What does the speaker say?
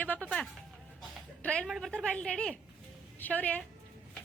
ಬಾಪಪ್ಪ, trial ಮಾಡಿ ಬರ್ತಾರೆ. ಬಾ ಇಲ್ಲಿ ಡ್ಯಾಡಿ. ಶೌರ್ಯ.